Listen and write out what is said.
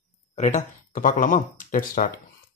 ரைட்டா? இப்போ பார்க்கலாமா? Let start.